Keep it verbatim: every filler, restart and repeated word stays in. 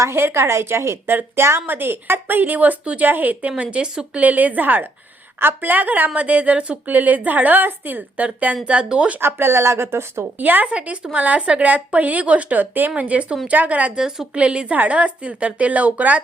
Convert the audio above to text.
बाहेर काढायचे आहेत. तर त्यामध्ये त्यात पहिली वस्तू जी आहे ते म्हणजे सुकलेले झाड. आपल्या घरामध्ये जर सुकलेले झाडं असतील तर त्यांचा दोष आपल्याला लागत असतो. यासाठीच तुम्हाला सगळ्यात पहिली गोष्ट ते म्हणजे तुमच्या घरात जर सुकलेली झाडं असतील तर ते लवकरात.